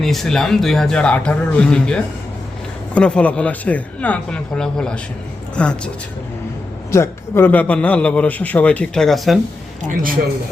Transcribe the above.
নিয়েছিলাম 2018-র ওইদিকে। কোনো ফলাফল আসছে? না, কোনো ফলাফল আসেনি। আচ্ছা আচ্ছা, যাক, কোনো ব্যাপার না, আল্লাহ ভরসা, সবাই ঠিকঠাক আছেন। ইনশাল্লাহ।